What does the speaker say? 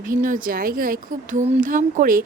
বিভিন্ন জায়গায় খুব ধুমধাম করে।